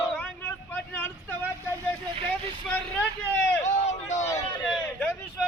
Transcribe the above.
కాంగ్రెస్ పార్టీని అనుచిత వ్యాఖ్యలు చేసిన జగదీశ్వర్ రెడ్డి, జగదీశ్వర్.